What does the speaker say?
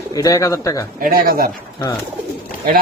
এটা 1000 টাকা। এটা 1000। হ্যাঁ। এটা।